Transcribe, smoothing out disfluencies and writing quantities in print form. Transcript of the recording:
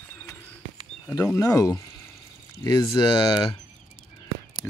I don't know. Is